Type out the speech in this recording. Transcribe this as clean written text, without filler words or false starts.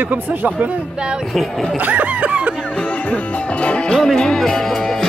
Comme ça, je la reconnais. Bah oui. Non mais non.